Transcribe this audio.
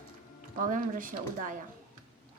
Powiem, że się udaje.